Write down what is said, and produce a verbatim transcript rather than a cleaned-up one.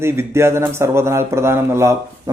ഈ വിദ്യാധനം സർവ്വധനാൽ പ്രധാനം എന്നുള്ള.